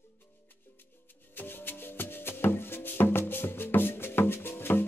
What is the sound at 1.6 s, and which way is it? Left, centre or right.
Music, left.